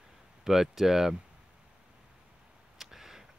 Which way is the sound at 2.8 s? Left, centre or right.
Centre.